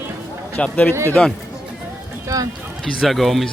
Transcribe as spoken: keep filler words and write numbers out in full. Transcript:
Cadde bitti, dön. Dön. Pizza Go.